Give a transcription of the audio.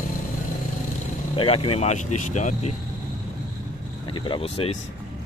Vou pegar aqui uma imagem distante aqui para vocês.